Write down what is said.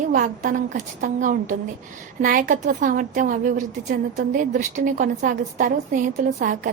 వాగ్దానం ఖచ్చితంగా ఉంటుంది. నాయకత్వ సామర్థ్యం అభివృద్ధి చెందుతుంది. దృష్టిని కొనసాగిస్తారు. స్నేహితులు సహకరిస్తారు.